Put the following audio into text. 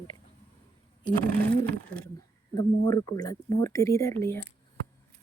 இந்த மோர் இருக்கு பாருங்க. இந்த மோருக்குள்ள மோர் தெரியுதா இல்லையா?